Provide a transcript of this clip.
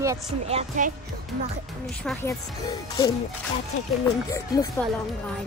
Jetzt ein AirTag und ich mache jetzt den AirTag in den Luftballon rein.